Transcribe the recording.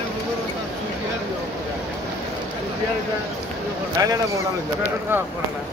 না, না, না, বড় না।